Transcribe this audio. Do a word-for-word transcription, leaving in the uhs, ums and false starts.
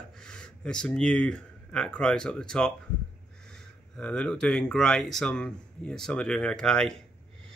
There's some new acros up the top. Uh, they're not doing great. Some, yeah, some are doing okay.